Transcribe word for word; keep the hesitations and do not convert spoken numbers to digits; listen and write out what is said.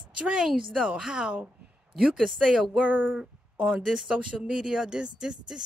Strange though, how you could say a word on this social media, this, this, this.